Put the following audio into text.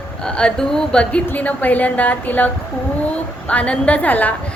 अदू बघितली ना पहिल्यांदा, तिला खूप आनंद झाला.